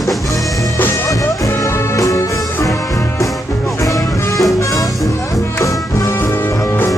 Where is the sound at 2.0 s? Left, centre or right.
Left.